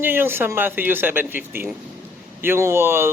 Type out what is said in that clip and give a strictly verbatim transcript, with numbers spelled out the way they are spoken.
Yung sa Matthew seven fifteen, yung wall.